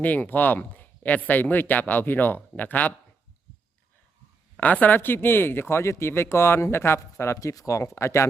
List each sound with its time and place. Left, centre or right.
0.0 s speech: left
4.6 s speech: left
7.3 s speech: left